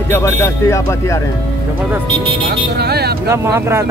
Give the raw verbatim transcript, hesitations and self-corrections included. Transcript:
जबरदस्ती आप बतिया रहे हैं। जबरदस्ती भाग तो रहा है, पूरा महक रहा।